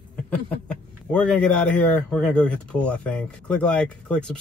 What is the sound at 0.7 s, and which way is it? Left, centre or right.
Speech, centre.